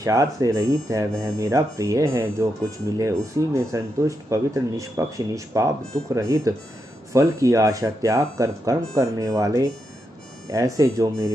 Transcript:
विषाद से रहित है, वह मेरा प्रिय है। जो कुछ मिले उसी में संतुष्ट, पवित्र, निष्पक्ष, निष्पाप, दुख रहित, फल की आशा त्याग कर कर्म करने वाले, ऐसे जो मेरे।